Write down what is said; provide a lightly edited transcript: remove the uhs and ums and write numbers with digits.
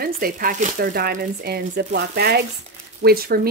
They package their diamonds in Ziploc bags, which for me